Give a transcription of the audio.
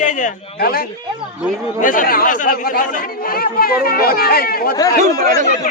তাহলে?